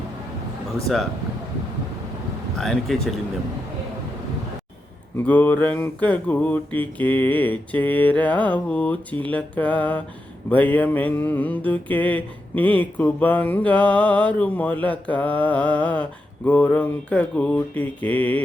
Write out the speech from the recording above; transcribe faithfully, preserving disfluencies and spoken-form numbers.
బహుశా ఆయనకే చెల్లిందేమో. గోరంక గూటికే చేరావు చిలక, భయమెందుకే నీకు బంగారు మొలక, గోరంక గూటికే.